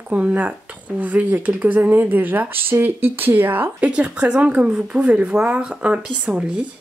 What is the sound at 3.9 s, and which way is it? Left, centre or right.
Speech, centre.